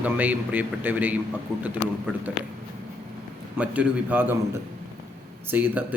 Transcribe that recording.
നമ്മെയും പ്രിയപ്പെട്ടവരെയും അക്കൂട്ടത്തിൽ ഉൾപ്പെടുത്തട്ടെ. മറ്റൊരു വിഭാഗമുണ്ട്. സയ്യിദ.